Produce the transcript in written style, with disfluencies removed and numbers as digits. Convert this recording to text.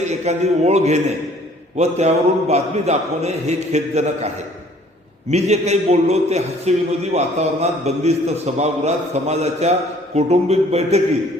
एखादी ओळ घेणे व त्यावरून बातमी दाखवणे हे खेदजनक आहे. मी जे काही बोललो ते हास्यविनोदी वातावरणात, बंदिस्त सभागृहात, समाजाच्या कौटुंबिक बैठकीत.